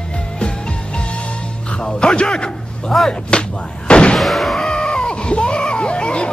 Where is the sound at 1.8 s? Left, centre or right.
Left.